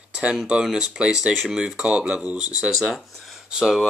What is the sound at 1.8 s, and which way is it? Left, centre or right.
Speech, centre.